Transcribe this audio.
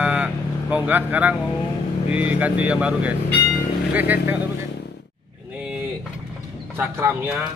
longgar, sekarang mau diganti yang baru guys. Oke guys, tengok dulu guys. Ini cakramnya.